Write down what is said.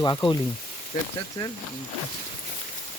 वाकवली. चल चल चल.